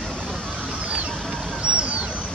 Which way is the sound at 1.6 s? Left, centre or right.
Right.